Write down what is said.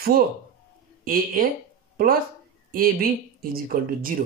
4 AA plus AB is equal to 0।